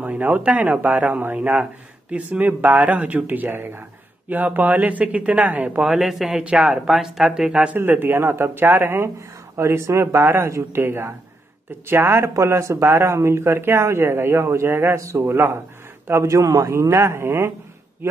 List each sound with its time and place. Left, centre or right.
0.0 s a sound: right
0.4 s speech: right
5.8 s speech: centre
6.4 s speech: centre
6.9 s speech: centre
7.7 s speech: right
9.6 s speech: right
10.2 s speech: right
12.4 s speech: right
15.0 s speech: right
15.2 s speech: right
16.1 s speech: right